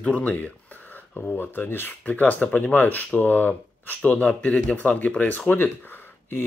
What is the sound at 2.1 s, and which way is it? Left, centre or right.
Speech, left.